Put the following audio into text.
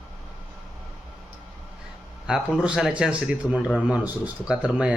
आपण रुसायला चान्स देतो म्हणून माणूस रुसतो का तर माया.